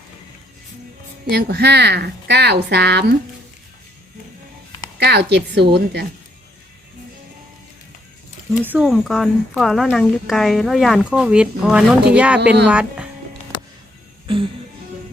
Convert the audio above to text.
ยังก็593970จ้ะ หนูซูมก่อนพ่อเรานั่งอยู่ไกลเราย่านโควิดเพราะว่านนทิยาเป็นหวัด